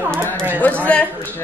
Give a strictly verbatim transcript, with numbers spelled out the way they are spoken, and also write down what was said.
What'd you say?